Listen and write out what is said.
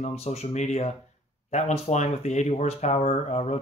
On social media. That one's flying with the 80 horsepower.